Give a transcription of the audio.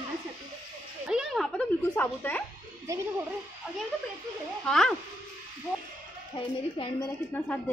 अरे यार यहाँ पर तो बिल्कुल साबुत है। जब तो बोल रहे हैं। और ये भी तो पेड़ से गिरे हैं। हाँ वो है मेरी फ्रेंड मेरा कितना साथ दे।